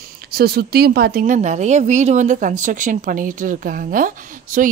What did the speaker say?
So சுற்றியும் பார்த்தீங்கன்னா நிறைய வீடு வந்து கன்ஸ்ட்ரக்ஷன் பண்ணிகிட்டு இருக்காங்க. ஸோ.